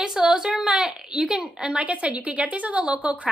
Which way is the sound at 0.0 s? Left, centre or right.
Centre.